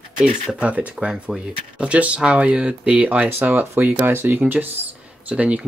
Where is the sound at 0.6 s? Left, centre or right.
Right.